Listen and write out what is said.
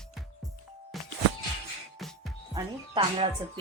आणि तांदळाचं पीठ.